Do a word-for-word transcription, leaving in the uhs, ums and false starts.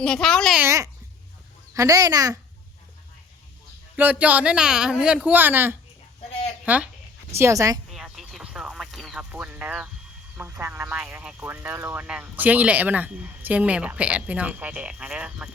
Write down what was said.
ให้เขาแหละ หันได้นะ โหลดจอดได้น่ะเฮือนครัวนะ ฮะเชี่ยวไซ เดี๋ยวที่สิบสองมากินข้าวปุ้นเด้อ มึงสั่งละไม้ไว้ให้กูเด้อโลหนึ่ง เชียงอีแหละบ่น่ะเชียงแม่บักแผดพี่น้อง ใส่แดกนะเด้อมา